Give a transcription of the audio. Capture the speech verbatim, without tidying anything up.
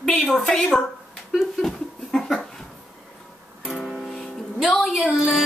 Beaver fever. You know you love.